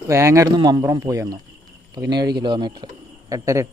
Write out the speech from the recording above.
വേങ്ങരന്ന് മമ്പുറം പോയി വന്നു. 17 കിലോമീറ്റർ, 8.5.